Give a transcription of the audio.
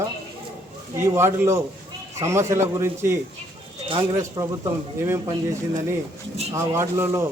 ఈ వార్డులో సమస్యల గురించి కాంగ్రెస్ ప్రభుత్వం ఏమేం పనిచేసిందని ఆ వార్డులలో.